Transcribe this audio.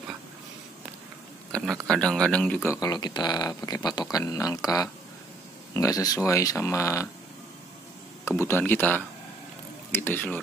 Karena kadang-kadang juga kalau kita pakai patokan angka nggak sesuai sama kebutuhan kita gitu seluruh.